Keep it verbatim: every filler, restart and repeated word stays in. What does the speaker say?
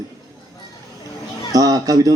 ആ കവിത.